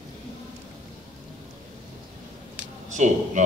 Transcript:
So, now.